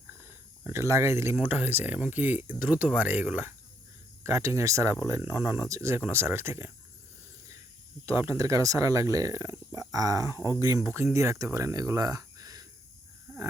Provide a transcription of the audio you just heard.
এটা লাগাই দিলে মোটা হয়ে যায় এবং কি দ্রুত বাড়ে এগুলা, কাটিংয়ের চারা বলেন অন্যান্য যে কোনো চারার থেকে। তো আপনাদের কারো চারা লাগলে অগ্রিম বুকিং দিয়ে রাখতে পারেন এগুলা।